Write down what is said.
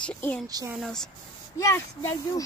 Ian channels. Yes, they do.